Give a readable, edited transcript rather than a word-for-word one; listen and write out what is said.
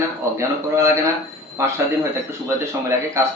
না, অজ্ঞানও করা লাগে না। 5-7 দিন হয়তো একটু শুকাতে সময় লাগে, কাজ।